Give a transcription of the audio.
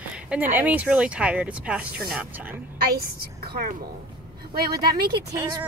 And then Emmy's really tired. It's past her nap time. Iced caramel. Wait, would that make it taste